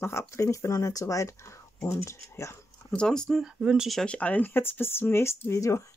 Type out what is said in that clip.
Noch abdrehen, ich bin noch nicht so weit. Und ja, ansonsten wünsche ich euch allen jetzt bis zum nächsten Video.